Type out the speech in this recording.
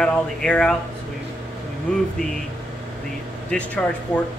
Got all the air out, so we moved the discharge port.